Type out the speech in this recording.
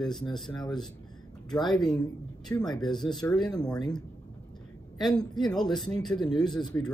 Business, and I was driving to my business early in the morning and, you know, listening to the news as we